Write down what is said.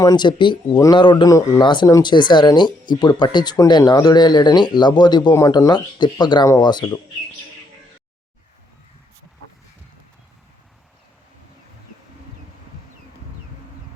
అని చెప్పి ఉన్న రోడ్డును నాశనం చేశారని, ఇప్పుడు పట్టించుకునే నాథుడే లేడని లబోదిబోమంటున్న తిప్ప గ్రామవాసులు.